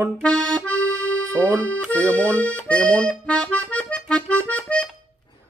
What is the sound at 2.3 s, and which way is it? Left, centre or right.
Accordion, left.